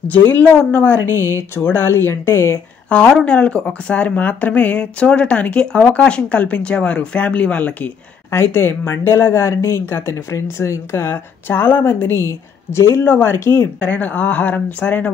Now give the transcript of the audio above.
జైల్లో ఉన్నవారిని చూడాలి అంటే 6 నెలలకు ఒకసారి మాత్రమే చూడటానికి అవకాశం కల్పించేవారు ఫ్యామిలీ వాళ్ళకి. అయితే మండేలా గారిని ఇంకా అతని ఫ్రెండ్స్ ఇంకా చాలామందిని జైల్లో వారికి సరైన ఆహారం, సరైన